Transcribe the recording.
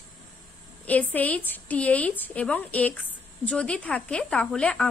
SH, TH এবং x যদি থাকে তাহলে।